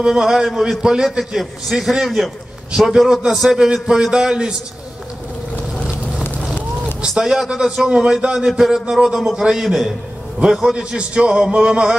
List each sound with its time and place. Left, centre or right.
0.0 s a man's voice: centre
7.0 s a man's voice: centre
8.4 s a man's voice: centre